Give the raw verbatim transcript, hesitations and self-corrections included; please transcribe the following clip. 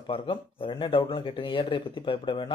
இருக்கும். வேறு என்ன டவுட்லாம் கேட்டுங்க. ஏழரை பற்றி பயப்பட வேணாம்.